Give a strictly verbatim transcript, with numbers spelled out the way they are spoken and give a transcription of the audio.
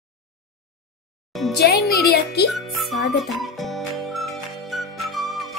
జై మీడియాకి స్వాగతం.